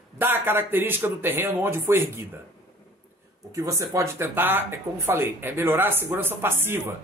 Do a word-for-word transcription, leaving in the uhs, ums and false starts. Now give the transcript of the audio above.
da característica do terreno onde foi erguida. O que você pode tentar é, como falei, é melhorar a segurança passiva.